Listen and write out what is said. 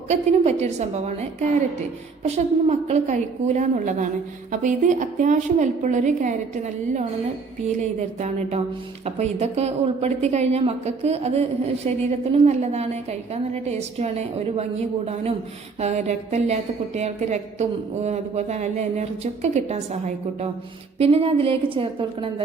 ഒക്കത്തിനും പറ്റിയൊരു സംഭവമാണ് ക്യാരറ്റ്. പക്ഷെ അതൊന്നും മക്കൾ കഴിക്കൂല എന്നുള്ളതാണ്. അപ്പോൾ ഇത് അത്യാവശ്യം വലിപ്പമുള്ളൊരു ക്യാരറ്റ് നല്ലോണം പീൽ ചെയ്തെടുത്താണ് കേട്ടോ. അപ്പോൾ ഇതൊക്കെ ഉൾപ്പെടുത്തി കഴിഞ്ഞാൽ മക്കൾക്ക് അത് ശരീരത്തിനും നല്ലതാണ്, കഴിക്കാൻ നല്ല ടേസ്റ്റുമാണ്, ഒരു ഭംഗി കൂടാനും രക്തമില്ലാത്ത കുട്ടികൾക്ക് രക്തവും അതുപോലെ തന്നെ നല്ല എനർജിയൊക്കെ കിട്ടാൻ സഹായിക്കും കേട്ടോ. പിന്നെ ഞാൻ അതിലേക്ക് ചേർത്ത് കൊടുക്കണം എന്താ.